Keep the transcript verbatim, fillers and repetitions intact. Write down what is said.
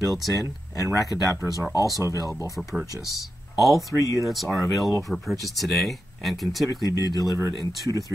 Built in, and rack adapters are also available for purchase. All three units are available for purchase today and can typically be delivered in two to three.